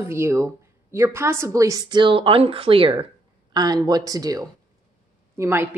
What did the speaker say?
Of you, you're possibly still unclear on what to do. You might